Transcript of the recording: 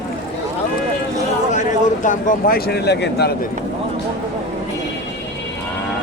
গরুর দাম কম ভাই, সেরে লেগেন তাড়াতাড়ি।